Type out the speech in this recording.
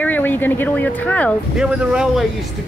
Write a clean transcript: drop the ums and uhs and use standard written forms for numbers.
Area where you're going to get all your tiles. There where the railway used to